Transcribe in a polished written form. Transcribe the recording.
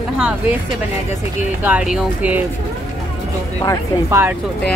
हाँ, वेस्ट से बने हैं, जैसे कि गाड़ियों के जो भी पार्ट्स होते हैं।